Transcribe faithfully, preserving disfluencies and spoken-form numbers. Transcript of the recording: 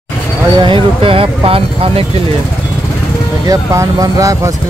और यहीं रुके हैं पान खाने के लिए। देखिए पान बन रहा है फर्स्ट।